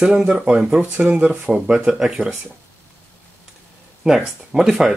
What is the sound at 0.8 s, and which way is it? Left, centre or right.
Speech, right.